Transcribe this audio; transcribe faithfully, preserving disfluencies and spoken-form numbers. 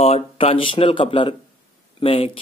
और transitional coupler में।